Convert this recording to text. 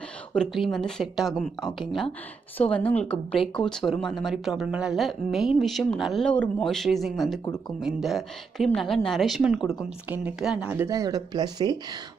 ஒரு க்ரீம் வந்து செட் ஆகும், ஓகேங்களா? ஸோ வந்து உங்களுக்கு பிரேக் அவுட்ஸ் வரும், அந்த மாதிரி ப்ராப்ளமெல்லாம் இல்லை. மெயின் விஷயம் நல்ல ஒரு மாய்ஸ்சரைசிங் வந்து கொடுக்கும் இந்த க்ரீம், நல்லா நரிஷ்மெண்ட் கொடுக்கும் ஸ்கின்னுக்கு. அண்ட் அதுதான் இதோட ப்ளஸ்ஸே.